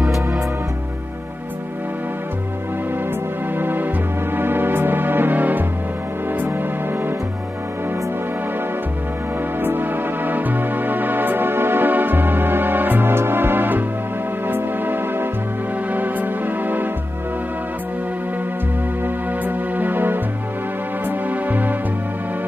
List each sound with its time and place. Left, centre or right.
3.5 s music: right
9.6 s music: right
19.4 s music: right
21.5 s music: right